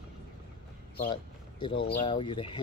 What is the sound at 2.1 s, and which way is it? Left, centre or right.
Speech, left.